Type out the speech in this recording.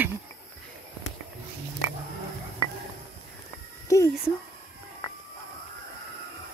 Que isso?